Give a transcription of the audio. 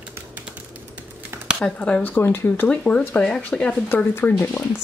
I thought I was going to delete words, but I actually added 33 new ones.